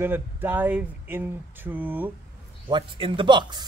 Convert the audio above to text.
Gonna dive into what's in the box.